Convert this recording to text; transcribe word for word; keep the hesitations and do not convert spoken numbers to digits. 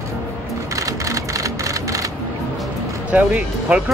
자, 우리 걸크러쉬.